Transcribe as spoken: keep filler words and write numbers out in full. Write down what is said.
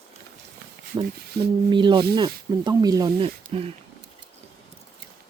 มันมันมีล้นอ่ะ มันต้องมีล้นอ่ะ